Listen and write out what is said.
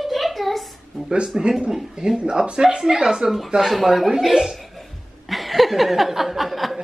Geht es? Am besten hinten absetzen, dass er mal ruhig ist.